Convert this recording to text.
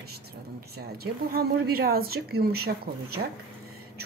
Karıştıralım güzelce. Bu hamur birazcık yumuşak olacak.